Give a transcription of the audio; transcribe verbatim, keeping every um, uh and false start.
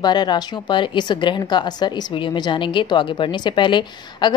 बारह राशियों पर इस ग्रहण का असर इस वीडियो में जानेंगे। तो आगे बढ़ने से पहले अगर